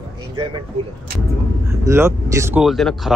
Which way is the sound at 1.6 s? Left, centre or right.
Centre.